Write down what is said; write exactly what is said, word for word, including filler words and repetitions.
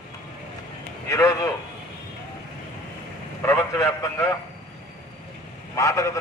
ఈరోజు ప్రపంచవ్యాప్తంగా మాదక.